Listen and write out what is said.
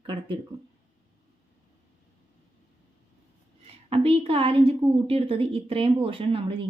കടത്തിയെടുക്കും. അപ്പോൾ ഈ കാലിഞ്ച് കൂട്ടിയെടുത്തത് ഇത്രയും പോർഷൻ നമ്മൾ.